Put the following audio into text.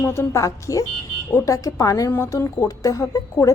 মতন পাকিয়ে ওটাকে পানের মতন করতে হবে, করে।